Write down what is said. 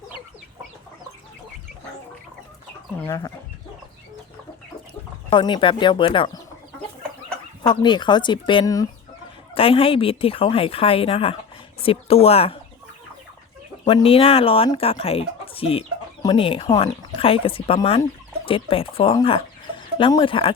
นะคะ คอกนี้แป๊บเดียวเบิดแล้ว คอกนี้เขาจิเป็น ไก่ไฮบริดที่เขาให้ไข่นะคะ10ตัว วันนี้หน้าร้อนก็ไข่จีมื้อนี้ฮ้อนไข่ก็สิประมาณ7-8ฟองค่ะ ลางมื้อถ้า